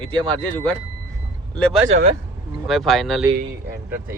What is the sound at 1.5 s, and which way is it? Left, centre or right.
Speech, centre.